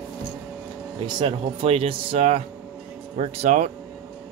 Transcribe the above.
Like I said, hopefully this works out.